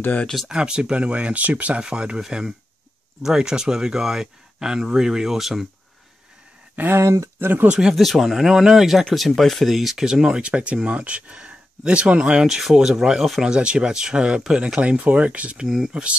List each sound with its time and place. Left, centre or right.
0.5 s speech: centre
7.0 s speech: right
7.3 s speech: right
7.9 s speech: centre
10.4 s speech: right
14.8 s speech: right